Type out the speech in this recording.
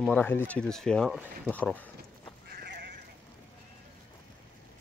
المراحل اللي تيدوز فيها الخروف.